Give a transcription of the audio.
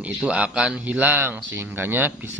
itu akan hilang, sehingganya bisa.